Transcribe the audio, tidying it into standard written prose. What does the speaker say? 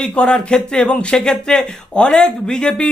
করার ক্ষেত্রে, এবং সেক্ষেত্রে অনেক বিজেপি।